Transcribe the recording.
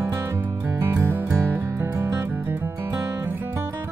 (no speech)